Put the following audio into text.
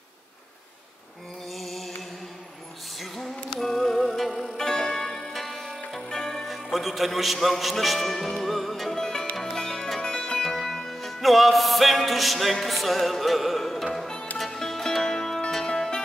Ninhos e lua, quando tenho as mãos nas tuas, não há ventos nem procelas.